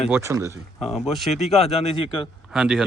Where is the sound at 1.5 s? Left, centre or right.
Left.